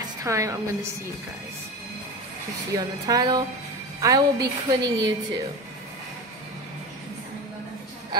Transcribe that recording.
Last time I'm gonna see you guys. You see on the title, I will be quitting YouTube.